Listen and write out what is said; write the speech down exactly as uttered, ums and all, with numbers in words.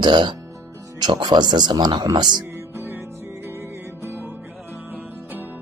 Da çok fazla zaman almaz.